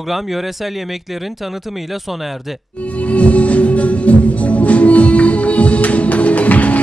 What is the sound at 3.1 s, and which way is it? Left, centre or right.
Music, left.